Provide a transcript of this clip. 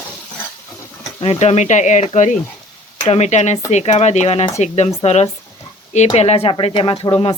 અને ટમેટાં એડ કરી ટમેટાને શેકાવા દેવાના છે એકદમ સરસ. એ પહેલાં જ આપણે તેમાં થોડો